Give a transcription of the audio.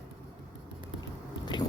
그리고